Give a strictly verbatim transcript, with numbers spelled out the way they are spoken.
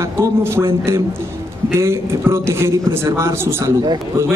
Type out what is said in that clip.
Como fuente de proteger y preservar su salud. Pues bueno.